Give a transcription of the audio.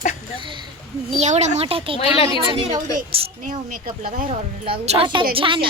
एवढं मोठं काही महिला कामाचं नाही. राहू दे, नाही हो, मेकअपला बाहेर ऑर्डरला. छोटा छान.